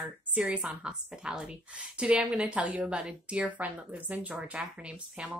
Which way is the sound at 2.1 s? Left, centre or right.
Right.